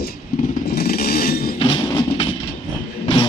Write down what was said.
(no speech)